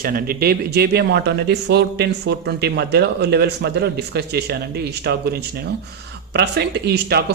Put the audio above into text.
చేశానండి. JBM auto అనేది 410 420 మధ్యలో లెవెల్స్ మధ్యలో డిస్కస్ చేశానండి ఈ స్టాక్ గురించి నేను. ప్రజెంట్ ఈ స్టాక్.